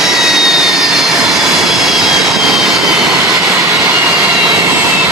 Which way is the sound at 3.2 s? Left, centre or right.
Right.